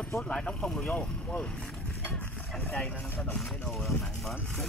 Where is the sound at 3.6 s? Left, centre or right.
Centre.